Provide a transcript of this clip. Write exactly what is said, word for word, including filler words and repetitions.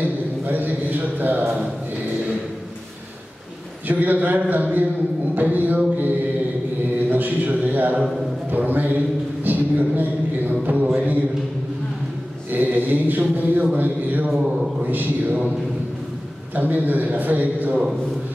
Me parece que eso está... Eh, yo quiero traer también un pedido que, que nos hizo llegar por mail Silvio Sneck, que no pudo venir, eh, y hizo un pedido con el que yo coincido, también desde el afecto.